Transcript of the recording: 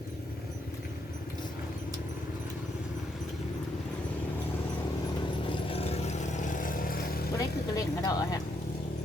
บ่ได้คือกระเล่งกระดอกฮะ